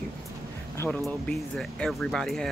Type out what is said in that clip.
I hold a little beads that everybody has.